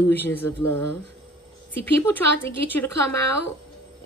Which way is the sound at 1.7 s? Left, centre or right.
Centre.